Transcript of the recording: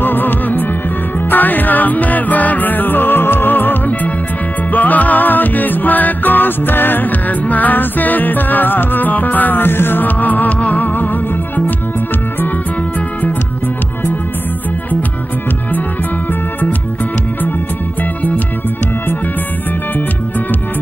I am never alone. God is my constant and my steadfast companion.